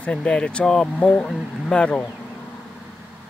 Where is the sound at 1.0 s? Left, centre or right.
Centre.